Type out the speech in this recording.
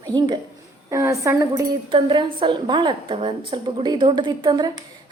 ಹಿಂಗೆ ಸಣ್ಣ ಗುಡಿ ಇತ್ತಂದ್ರೆ ಸ್ವಲ್ಪ ಭಾಳ ಆಗ್ತವೆ. ಸ್ವಲ್ಪ ಗುಡಿ ದೊಡ್ಡದಿತ್ತಂದ್ರೆ.